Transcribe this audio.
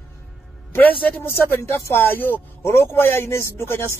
Pulezidenti Museveni tafaayo olw'okuba yalina eziddukanya.